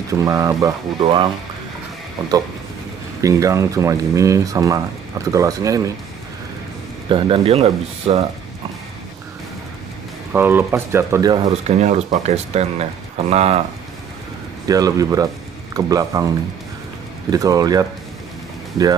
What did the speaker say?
Cuma bahu doang, untuk pinggang cuma gini, sama artikulasinya ini. Dan dia nggak bisa kalau lepas jatuh, dia harus kayaknya harus pakai stand ya, karena dia lebih berat ke belakang nih. Jadi kalau lihat dia.